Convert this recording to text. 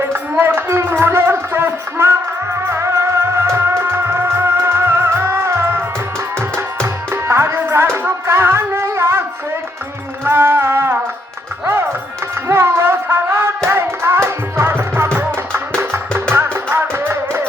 মতি নূরের চশমা, আরে যার দোকানে আছে কিনা, মূল্য ছাড়া দেয় নাই চশমা।